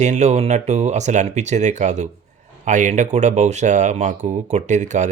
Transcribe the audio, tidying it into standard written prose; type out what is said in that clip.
చేనులో ఉన్నట్టు అసలు అనిపించేదే కాదు. ఆ ఎండ కూడా బహుశా మాకు కొట్టేది కాదు.